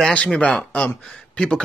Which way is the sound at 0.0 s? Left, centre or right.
Centre.